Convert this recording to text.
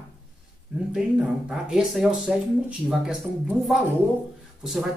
Não tem não, tá? Esse aí é o sétimo motivo, a questão do valor. Você vai